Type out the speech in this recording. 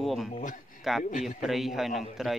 មការពារព្រៃហើយនិងត្រី។